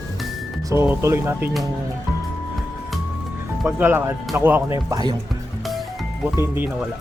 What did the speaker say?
So tuloy natin yung paglalakad. Nakuha ko na yung payong. Buti hindi nawala.